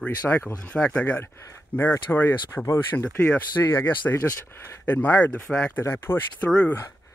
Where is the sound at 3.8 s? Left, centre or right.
Left.